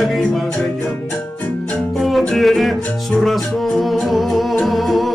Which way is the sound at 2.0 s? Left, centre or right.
Centre.